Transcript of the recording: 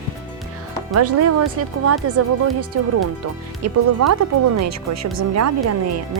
Важливо слідкувати за вологістю ґрунту і поливати полуничку, щоб земля біля неї не